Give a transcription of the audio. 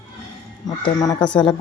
ಮತ್ತು ಮನೆ ಕಸ ಎಲ್ಲ.